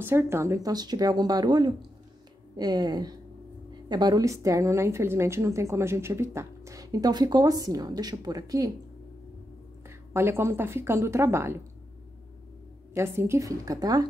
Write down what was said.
Consertando. Então, se tiver algum barulho, é barulho externo, né? Infelizmente, não tem como a gente evitar. Então, ficou assim, ó. Deixa eu pôr aqui. Olha como tá ficando o trabalho. É assim que fica, tá?